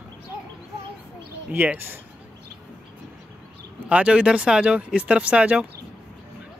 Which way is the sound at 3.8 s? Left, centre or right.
Centre.